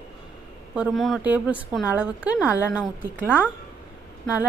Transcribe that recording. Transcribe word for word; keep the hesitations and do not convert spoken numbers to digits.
ஒரு மூணு table spoon அளவுக்கு நல்லெண்ணெய் ஊற்றிக்கலாம். நல்லா.